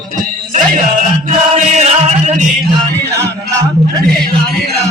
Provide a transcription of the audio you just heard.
நானே நானே நானே நானே நானே.